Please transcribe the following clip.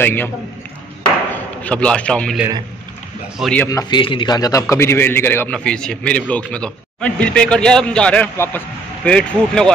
आएंगे हम सब लास्ट चाउमीन ले रहे हैं। और ये अपना फेस नहीं दिखाना चाहता, अब कभी रिवील नहीं करेगा अपना फेस ये मेरे ब्लॉग्स में। तो मैं बिल पे कर दिया, हम जा रहे हैं वापस, पेट फूटने को।